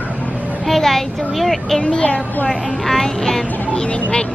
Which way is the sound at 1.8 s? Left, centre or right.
Left.